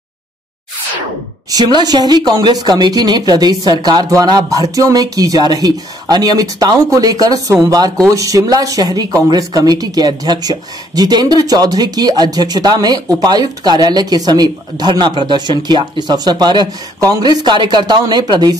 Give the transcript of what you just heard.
शिमला शहरी कांग्रेस कमेटी ने प्रदेश सरकार द्वारा भर्तियों में की जा रही अनियमितताओं को लेकर सोमवार को शिमला शहरी कांग्रेस कमेटी के अध्यक्ष जितेंद्र चौधरी की अध्यक्षता में उपायुक्त कार्यालय के समीप धरना प्रदर्शन किया। इस अवसर पर कांग्रेस कार्यकर्ताओं ने प्रदेश